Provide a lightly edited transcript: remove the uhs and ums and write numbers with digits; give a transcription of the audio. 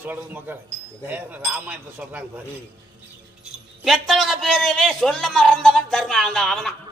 சொல்றது மக்கள் ராமாயணத்தை சொல்றாங்க பாரு. பெத்தவங்க பேரவே சொல்ல மறந்தவன் தர்மம். அந்த அவனா.